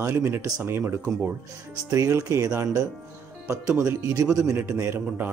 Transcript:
4 minute സമയമെടുക്കുമ്പോൾ സ്ത്രീകൾക്ക് ഏതാണ്ട് 10 മുതൽ 20 മിനിറ്റ് നേരം കൊണ്ടാണ്.